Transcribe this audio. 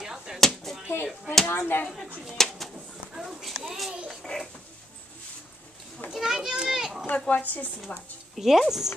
The paint, put it on there. Okay. Can I do it? Look, watch Sissy, watch. Yes.